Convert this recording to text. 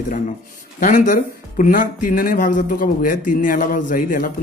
मित्रांनो. त्यानंतर पुन्हा 3ने भाग जातो का बघूया. 3ने याला भाग जाईल, याला.